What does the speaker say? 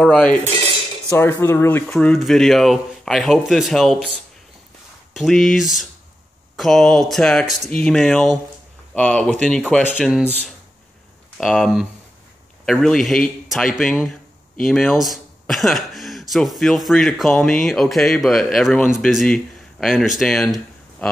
All right, sorry for the really crude video. I hope this helps. Please call, text, email with any questions. I really hate typing emails, so feel free to call me, okay? But everyone's busy, I understand.